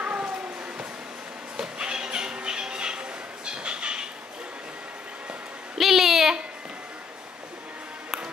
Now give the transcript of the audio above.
丽丽。